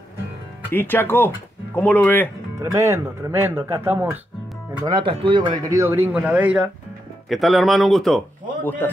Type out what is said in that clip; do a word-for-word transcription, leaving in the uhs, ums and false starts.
Y Chaco, ¿cómo lo ve? Tremendo, tremendo. Acá estamos en Donata Estudio con el querido Gringo Naveira. ¿Qué tal, hermano? Un gusto. Gusto.